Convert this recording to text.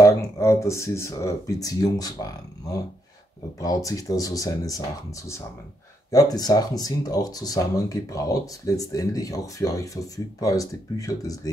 Sagen, das ist Beziehungswahn, ne? Braut sich da so seine Sachen zusammen. Ja, die Sachen sind auch zusammengebraut, letztendlich auch für euch verfügbar als die Bücher des Lebens.